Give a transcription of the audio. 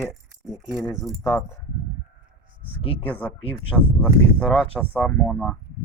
Який результат? Скільки за 1,5 часа можна.